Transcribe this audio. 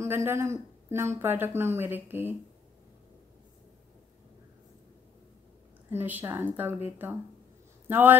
Ang ganda ng product ng Mary Kay. Ano siya, ang tawag dito? Nawala.